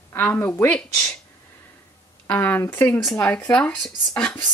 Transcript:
I'm a witch and things like that. It's